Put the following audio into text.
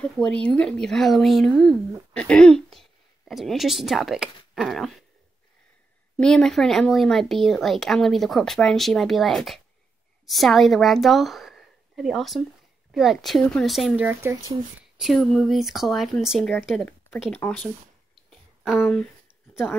What are you gonna be for Halloween? Ooh. That's an interesting topic. I don't know. Me and my friend Emily might be like, I'm gonna be the Corpse Bride, and she might be like Sally the Ragdoll. That'd be awesome. Be like two from the same director. Two movies collide from the same director. That'd be freaking awesome. So I